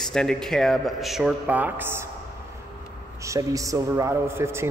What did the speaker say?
Extended cab short box, Chevy Silverado 15.